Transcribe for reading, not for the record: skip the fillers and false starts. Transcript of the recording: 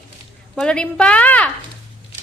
বলো রিম্পা।